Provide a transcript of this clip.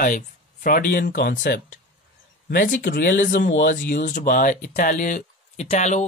5. Freudian concept. Magic realism was used by Italo